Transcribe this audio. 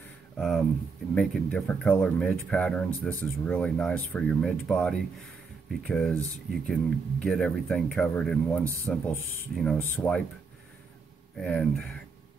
Making different color midge patterns. This is really nice for your midge body because you can get everything covered in one simple, swipe and